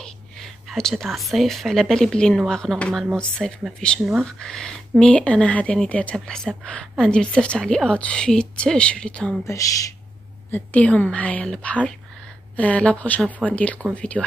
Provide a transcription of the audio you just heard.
حاجة تاع الصيف. على بالي بلي noir normalement الصيف ما فيش noir، mais أنا هذه راني دايرتها بالحساب. عندي بزاف تاع les outfits شريتهم باش نديهم معايا للبحر. La prochaine fois ندير لكم فيديو.